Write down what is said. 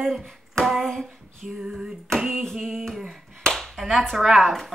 That you'd be here. And that's a wrap.